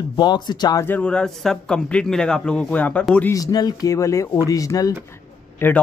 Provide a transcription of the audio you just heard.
Box, charger वगैरह सब complete मिलेगा आप लोगों को यहाँ पर। ओरिजिनल केबल है, ओरिजिनल।